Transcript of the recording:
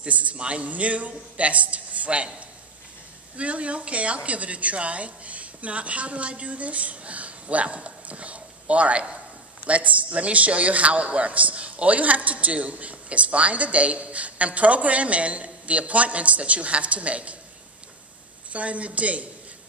This is my new best friend. Really? Okay, I'll give it a try. Now, how do I do this? Well, all right. Let me show you how it works. All you have to do is find a date and program in the appointments that you have to make. Find the date.